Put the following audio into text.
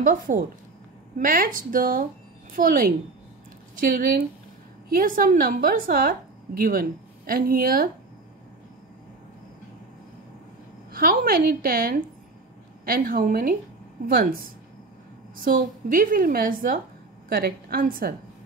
Number 4. Match the following. Children, here some numbers are given and here how many tens and how many ones. So we will match the correct answer.